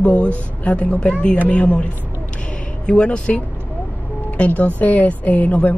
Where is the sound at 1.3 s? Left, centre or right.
Left.